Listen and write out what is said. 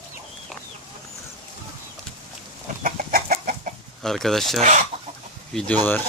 Arkadaşlar, videolar.